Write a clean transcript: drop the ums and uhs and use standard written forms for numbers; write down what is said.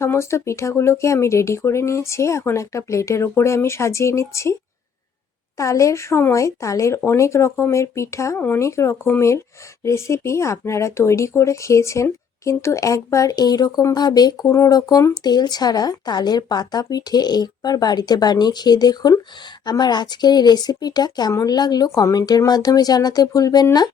সমস্ত পিঠাগুলোকে আমি রেডি করে নিয়েছি। এখন একটা প্লেটের ওপরে আমি সাজিয়ে নিচ্ছি। তালের সময় তালের অনেক রকমের পিঠা, অনেক রকমের রেসিপি আপনারা তৈরি করে খেয়েছেন, কিন্তু একবার এই রকমভাবে কোনো রকম তেল ছাড়া তালের পাতা পিঠে একবার বাড়িতে বানিয়ে খেয়ে দেখুন। আমার আজকের এই রেসিপিটা কেমন লাগলো কমেন্টের মাধ্যমে জানাতে ভুলবেন না।